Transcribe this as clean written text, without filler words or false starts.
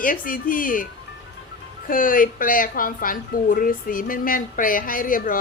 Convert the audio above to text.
FC ที่ เคยแปลความฝันปู่ฤาษีแม่นๆ แปลให้เรียบร้อย